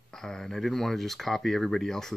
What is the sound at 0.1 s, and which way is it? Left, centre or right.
Speech, centre.